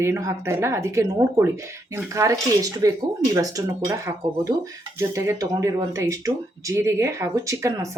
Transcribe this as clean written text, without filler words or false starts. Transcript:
ಏನೂ ಹಾಕ್ತಾಯಿಲ್ಲ. ಅದಕ್ಕೆ ನೋಡ್ಕೊಳ್ಳಿ, ನಿಮ್ಮ ಖಾರಕ್ಕೆ ಎಷ್ಟು ಬೇಕು ನೀವು ಅಷ್ಟನ್ನು ಕೂಡ ಹಾಕ್ಕೋಬೋದು. ಜೊತೆಗೆ ತೊಗೊಂಡಿರುವಂಥ ಇಷ್ಟು ಜೀರಿಗೆ ಹಾಗೂ ಚಿಕನ್ ಮಸಾಲ.